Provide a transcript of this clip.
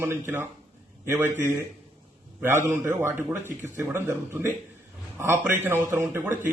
సంబంధించిన ఏవైతే వ్యాధులు ఉంటాయో వాటికి కూడా చికిత్స ఇవ్వడం జరుగుతుంది. ఆపరేషన్ అవసరం ఉంటే కూడా.